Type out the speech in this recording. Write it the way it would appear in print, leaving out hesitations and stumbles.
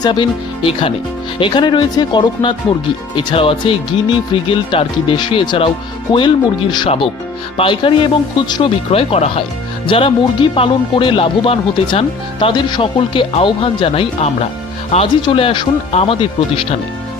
যাবেন এখানে। এখানে রয়েছে করকনাথ মুরগি, এছাড়াও আছে গিনি, ফ্রিগেল, টার্কি দেশি, এছাড়াও কোয়েল মুরগির শাবক। পাইকারি এবং খুচরো বিক্রয় করা হয়। যারা মুরগি পালন করে লাভবান হতে চান তাদের সকলকে আহ্বান জানাই আমরা। আজই চলে আসুন আমাদের প্রতিষ্ঠানে।